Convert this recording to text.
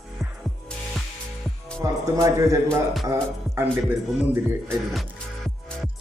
വറുത്ത് മാറ്റി വെച്ചിട്ടുള്ള ആ അണ്ടിപ്പരിപ്പ് മുന്തിരി അതിലിടാം.